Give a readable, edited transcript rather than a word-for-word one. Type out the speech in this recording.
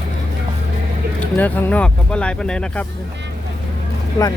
เนื้อข้างนอกก็บ่หลายปานใดนะครับ ร้าน